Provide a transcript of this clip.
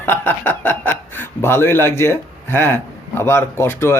ভালোই লাগছে। হ্যাঁ, আবার কষ্ট।